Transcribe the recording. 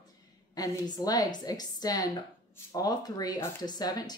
And these legs extend all three up to 17